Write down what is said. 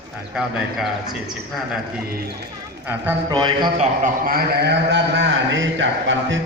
9:45 นาที ท่านโปรยก็ตอกดอกไม้แล้วด้านหน้านี้จากบันทึก